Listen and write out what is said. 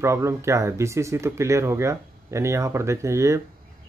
Problem क्या है। BCC तो क्लियर हो गया, यानी यहाँ पर देखें ये।